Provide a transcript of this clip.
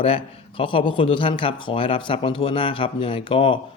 และขอขอบพระคุณทุกท่านครับ ขอให้รับทรัพย์กันทั่วหน้าครับยังไงก็